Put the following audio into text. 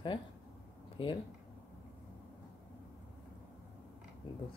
है। फिर।